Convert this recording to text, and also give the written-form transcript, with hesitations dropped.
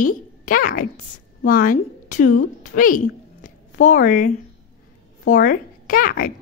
Cats. 1, 2, 3, 4. 4 cats.